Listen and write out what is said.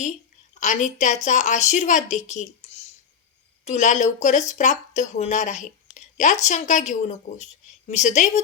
आणि त्याचा आशीर्वाद देखील तुला लवकरच प्राप्त होणार आहे. यात शंका घेऊ नकोस. मी सदैव.